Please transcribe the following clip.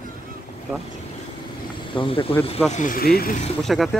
Tá? Então, no decorrer dos próximos vídeos, eu vou chegar até